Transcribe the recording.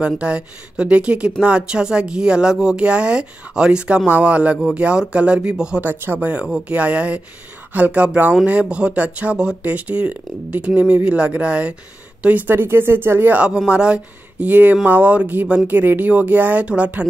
बनता है। तो देखिए कितना अच्छा सा घी अलग हो गया है और इसका मावा अलग हो गया और कलर भी बहुत अच्छा होके आया है, हल्का ब्राउन है, बहुत अच्छा, बहुत टेस्टी दिखने में भी लग रहा है। तो इस तरीके से चलिए अब हमारा ये मावा और घी बन के रेडी हो गया है। थोड़ा ठंडा।